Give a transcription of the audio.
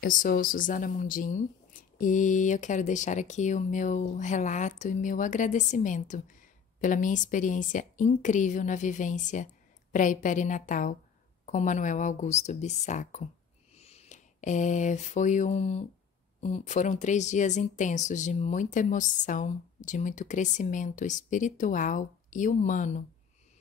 Eu sou Suzana Mundim e eu quero deixar aqui o meu relato e meu agradecimento pela minha experiência incrível na vivência pré e perinatal com Manuel Augusto Bissaco. Foram 3 dias intensos de muita emoção, de muito crescimento espiritual e humano.